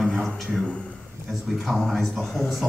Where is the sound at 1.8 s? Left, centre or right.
Centre.